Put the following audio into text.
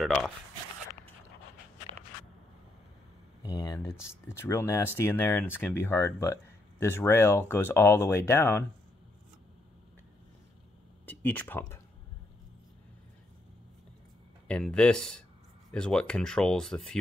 It off. And it's real nasty in there, and it's going to be hard, but this rail goes all the way down to each pump. And this is what controls the fuel.